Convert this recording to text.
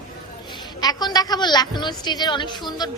এখন দেখাবো লাখনৌ স্টিচের অনেক সুন্দর।